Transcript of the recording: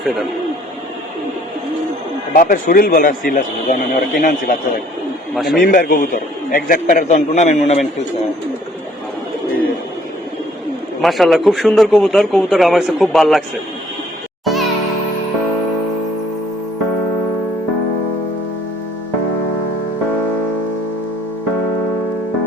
Feather. বাপের শরীর বলার সিল আছে, মানে ওরা কিনে আনছি বাচ্চাদের। মাশাআল্লাহ। মিম্বার কবুতর একজাক পারে তখন টুর্নামেন্ট টুর্নামেন্ট খেলছে। মাশাআল্লাহ, খুব সুন্দর কবুতর। কবুতর আমার কাছে খুব ভালো লাগছে।